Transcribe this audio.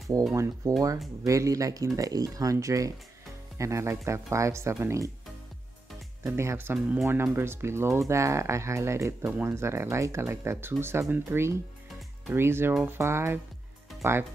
414, really liking the 800, and I like that 578. Then they have some more numbers below that. I highlighted the ones that I like. I like that 273, 305, 5.